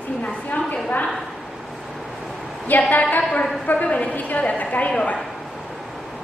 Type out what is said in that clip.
Nación que va y ataca por el propio beneficio de atacar y robar.